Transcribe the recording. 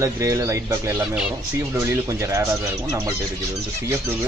கிரேல light பேக்கில் எல்லாமே வரும். சிஎஃப்டபிள்யூல கொஞ்சம் ரேராக தான் இருக்கும். நம்மள்ட்ட இருக்குது வந்து சிஎஃப்டபிள்யூ.